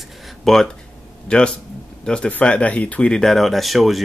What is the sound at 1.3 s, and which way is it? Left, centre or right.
Speech, centre.